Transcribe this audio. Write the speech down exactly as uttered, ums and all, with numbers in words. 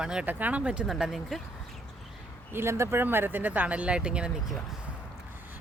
ആണ് കേട്ടോ. കാണാൻ പറ്റുന്നുണ്ടോ നിങ്ങൾക്ക്? ഇലന്തപ്പഴം മരത്തിന്റെ തണലിലായിട്ട് ഇങ്ങനെ നിൽക്കുക.